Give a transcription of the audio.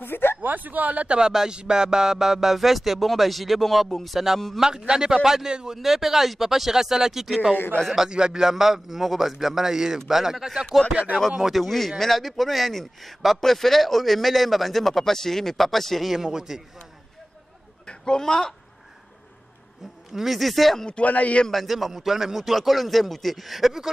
Te. Wa sikoyo alata baveste bongo, bagilet bongo, abongisa na marque ka nde papa, nde mpe kaka Papa Chéri asalaki clip. Bilamba moko, bilamba na ye moko te. Oui, mais na bi problème ya nini? Bapréféré Emeli ayemba banzembo ya Papa Chéri, mais Papa Chéri ye moko te. Comment musicien ya mutu wana yemba nzembo ya mutu wana, mais mutu akolo nzembo te? Et puis.